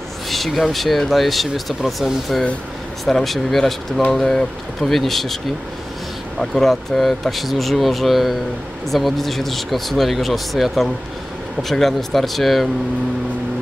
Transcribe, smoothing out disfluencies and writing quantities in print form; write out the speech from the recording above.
Ścigam się, daję z siebie 100%, staram się wybierać optymalne, odpowiednie ścieżki. Akurat tak się złożyło, że zawodnicy się troszeczkę odsunęli gorzowscy. Ja tam po przegranym starcie.